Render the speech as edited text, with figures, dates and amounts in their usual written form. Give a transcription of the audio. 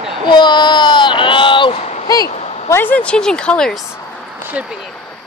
Whoa! Hey, why isn't it changing colors? Should be.